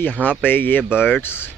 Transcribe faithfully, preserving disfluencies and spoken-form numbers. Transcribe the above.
यहाँ पे ये बर्ड्स।